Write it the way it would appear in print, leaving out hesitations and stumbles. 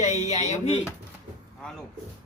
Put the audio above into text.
ใหญ่ๆอะพี่ อาลูก